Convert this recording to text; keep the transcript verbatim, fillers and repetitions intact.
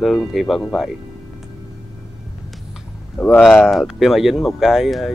Lương thì vẫn vậy. Và khi mà dính một cái.